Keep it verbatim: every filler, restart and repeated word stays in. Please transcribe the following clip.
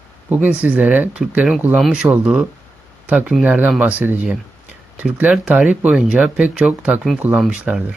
Bugün sizlere Türklerin kullanmış olduğu takvimlerden bahsedeceğim. Türkler tarih boyunca pek çok takvim kullanmışlardır.